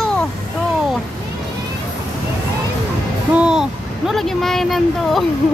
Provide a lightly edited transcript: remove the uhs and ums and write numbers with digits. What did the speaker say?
Tuh. Tuh. Nur lagi mainan tuh.